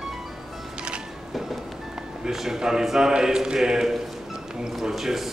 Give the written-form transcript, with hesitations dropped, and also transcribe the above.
Descentralizarea este un proces.